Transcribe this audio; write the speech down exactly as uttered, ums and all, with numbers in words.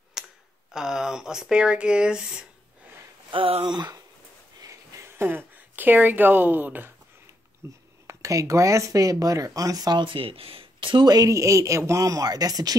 Um, asparagus. Um, Kerrygold. Okay, grass-fed butter, unsalted. two eighty-eight at Walmart. That's the cheapest.